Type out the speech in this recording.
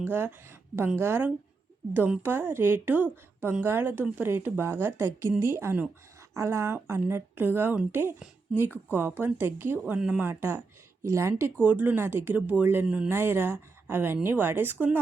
బంగాళదుంప రేటు బాగా తగ్గింది అను. అలా అన్నట్లుగా ఉంటే నీకు కోపం తగ్గి అన్నమాట. ఇలాంటి కోడ్లు నా దగ్గర బోల్డన్ని ఉన్నాయిరా, అవన్నీ వాడేసుకుందాం.